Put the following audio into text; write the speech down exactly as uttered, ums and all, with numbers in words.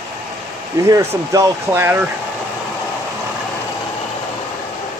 You hear some dull clatter.